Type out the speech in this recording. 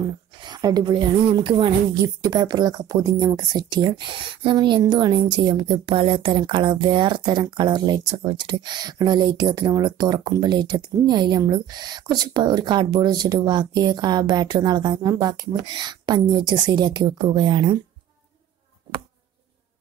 അടിപൊളിയാണ്. നമുക്ക് വേണമെങ്കിൽ ഗിഫ്റ്റ് പേപ്പറിലൊക്കെ പൊതിഞ്ഞ് നമുക്ക് സെറ്റ് ചെയ്യാം. അതേമാതിരി എന്ത് വേണമെങ്കിലും ചെയ്യാം. നമുക്ക് പലതരം കളർ, വേറെ തരം കളർ ലൈറ്റ്സൊക്കെ വെച്ചിട്ട് കണ്ടോ ലൈറ്റ് കത്തും. നമ്മൾ തുറക്കുമ്പോൾ ലൈറ്റ് കത്തും. അതിൽ നമ്മൾ കുറച്ച് ഒരു കാർഡ്ബോർഡ് വെച്ചിട്ട് ബാക്കി ബാറ്ററി നടക്കാൻ ബാക്കി നമ്മൾ പഞ്ഞ് വെച്ച് ശരിയാക്കി വെക്കുകയാണ്.